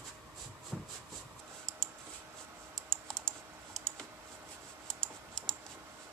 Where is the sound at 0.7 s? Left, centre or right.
Centre.